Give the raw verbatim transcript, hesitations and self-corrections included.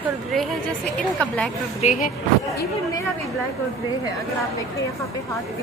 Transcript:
और ग्रे है, जैसे इनका ब्लैक और ग्रे है, इवन मेरा भी ब्लैक और ग्रे है। अगर आप देखें यहाँ पे हाथ।